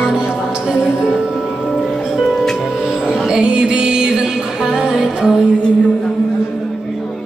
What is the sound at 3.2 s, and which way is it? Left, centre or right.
Music, right.